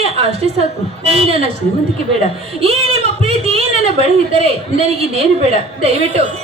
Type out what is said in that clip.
ಅಷ್ಟೇ ಸಾಕು. ಈ ನನ್ನ ಶ್ರೀಮಂತಿಕೆ ಬೇಡ. ಈ ನಿಮ್ಮ ಪ್ರೀತಿ ನನ್ನ ಬಳಿ ಇದ್ದರೆ ನನಗಿನ್ನೇನು ಬೇಡ. ದಯವಿಟ್ಟು.